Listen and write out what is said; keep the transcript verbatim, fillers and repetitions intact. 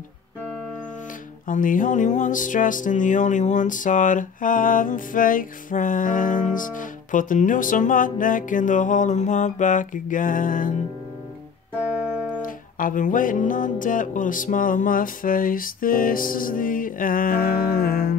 I'm the only one stressed and the only one tired of having fake friends. Put the noose on my neck and the hole in my back again. I've been waiting on debt with a smile on my face. This is the end.